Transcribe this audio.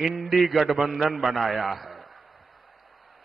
इंडी गठबंधन बनाया है।